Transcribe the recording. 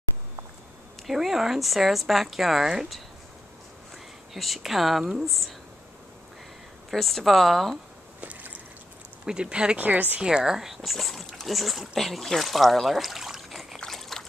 Here we are in Sarah's backyard. Here she comes. First of all, we did pedicures here. This is the pedicure parlor.